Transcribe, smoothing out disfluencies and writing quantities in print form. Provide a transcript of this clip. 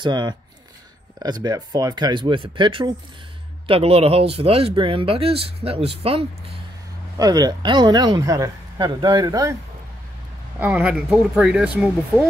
That's about 5K's worth of petrol. Dug a lot of holes for those brown buggers. That was fun. Over to Alan. Alan had a day today. Alan hadn't pulled a predecimal before.